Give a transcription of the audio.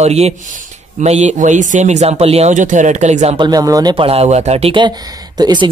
और ये मैं ये वही सेम एग्जांपल लिया हूँ जो थ्योरेटिकल एग्जांपल में हम लोगों ने पढ़ा हुआ था, ठीक है। तो इस